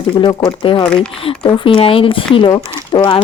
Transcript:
কাজগুলো করতে হবে। তো ফিনাইল ছিল, তো আমি।